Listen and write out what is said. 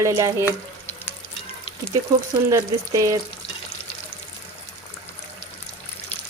आहेत. किती खूप सुंदर दिसते.